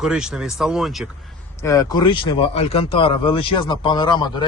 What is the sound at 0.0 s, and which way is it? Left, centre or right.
Speech, centre.